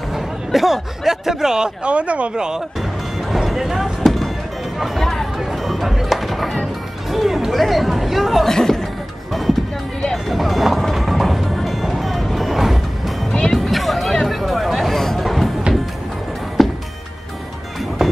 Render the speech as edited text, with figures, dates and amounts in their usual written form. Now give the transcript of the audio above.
Ja, jättebra! Ja, men den var bra. Ja! Kan du läsa bra?